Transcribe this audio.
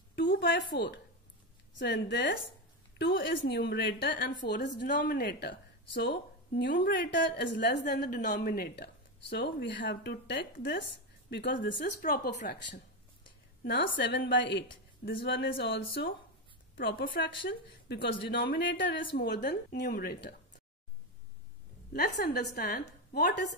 2 by 4. So in this, 2 is numerator and 4 is denominator. So numerator is less than the denominator. So we have to take this because this is proper fraction. Now 7 by 8. This one is also proper fraction because denominator is more than numerator. Let's understand what is